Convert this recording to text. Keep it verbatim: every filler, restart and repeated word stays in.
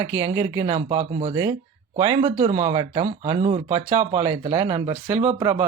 எங்கே இருக்குன்னு நாம் பார்க்கும்போது கோயம்புத்தூர் மாவட்டம் அன்னூர் பச்சாப்பாளையத்தில் நண்பர் செல்வப்பிரபா.